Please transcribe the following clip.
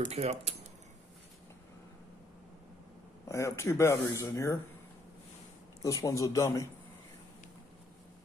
Cap. I have two batteries in here. This one's a dummy.